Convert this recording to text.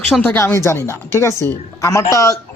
থাকে আমি জানি না, ঠিক আছে? আমারটা।